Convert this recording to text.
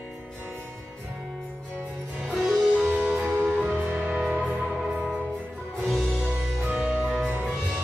(no speech)